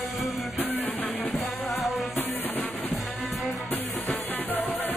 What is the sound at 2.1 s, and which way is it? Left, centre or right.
Music, left.